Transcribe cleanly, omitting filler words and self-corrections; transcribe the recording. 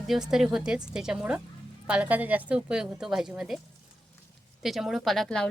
दिवस तरी होतेच, त्याच्यामुळं पालकाचा जास्त उपयोग होतो भाजीमध्ये. त्याच्यामुळं पालक लावले.